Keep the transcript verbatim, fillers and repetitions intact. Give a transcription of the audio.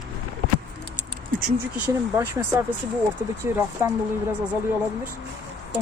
Üçüncü kişinin baş mesafesi bu ortadaki raftan dolayı biraz azalıyor olabilir.